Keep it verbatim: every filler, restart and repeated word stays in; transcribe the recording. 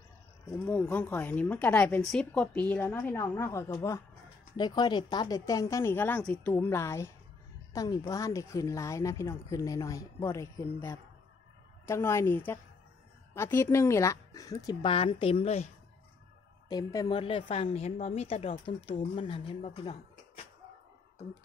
อุโมงค์ของข่อยอันนี้มันก็ได้เป็นสิบกว่าปีแล้วเนาะพี่น้องเนาะ ข่อยก็บ่ได้ค่อยได้ตัดได้แต่ง ทางนี้กำลังสิตูมหลาย ทางนี้บ่ทันได้ขึ้นหลายนะพี่น้อง ขึ้นหน่อยๆ บ่ได้ขึ้นแบบ จักหน่อยนี่จักอาทิตย์หนึ่งนี่ละ มันสิบานเต็มเลย เต็มไปหมดเลย ฝั่งนี่เห็นบ่ มีแต่ดอกตุ่มๆ มันหั่น เห็นบ่พี่น้อง ต